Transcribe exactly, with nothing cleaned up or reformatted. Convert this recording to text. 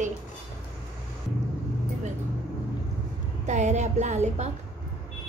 हे बघा, तयार आहे आपला आलेपाक.